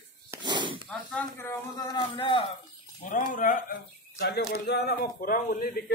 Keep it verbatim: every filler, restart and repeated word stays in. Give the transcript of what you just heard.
नरसान करे मतलब ना बोला खुराऊं चाल्यो कोन जा ना खुराऊं नहीं दिखे।